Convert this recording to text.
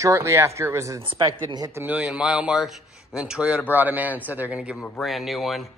Shortly after it was inspected and hit the million mile mark, and then Toyota brought him in and said they're gonna give him a brand new one.